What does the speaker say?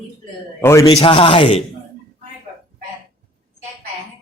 เลย โอ้ยไม่ใช่ ไม่แบบแปลแก้แปลให้